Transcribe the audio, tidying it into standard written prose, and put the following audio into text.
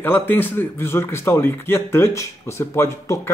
Ela tem esse visor de cristal líquido que é touch, você pode tocar.